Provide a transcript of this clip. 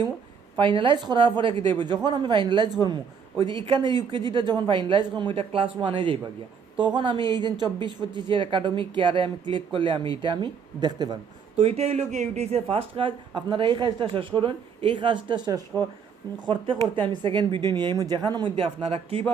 Finalise করার পরে কি দেব, যখন আমি ফাইনালাইজ করবো, ওই যে এখানে ইউকেজিটা যখন ফাইনালাইজ করবো, এটা ক্লাস ওয়ানে যাইবা গিয়া, তখন আমি এই যে 24-25-এর একাডেমিক ইয়ারে আমি ক্লিক করলে আমি এটা আমি দেখতে পারবো। তো এটাই হলো কি ইউডিআইএসের ফার্স্ট কাজ। আপনারা এই কাজটা শেষ করুন। এই কাজটা শেষ করতে করতে আমি সেকেন্ড ভিডিও নিয়ে আইমু, যেখানের মধ্যে আপনারা কীভাবে।